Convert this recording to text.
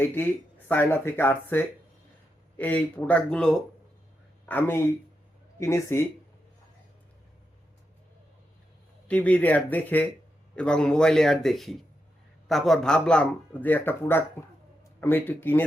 এটি চায়না থেকে আসছে। এই প্রোডাক্টগুলো আমি কিনেছি টিভির অ্যাড দেখে এবং মোবাইলে অ্যাড দেখি। তারপর ভাবলাম যে একটা প্রোডাক্ট আমি একটু কিনে।